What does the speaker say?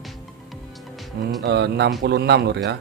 66 lur ya.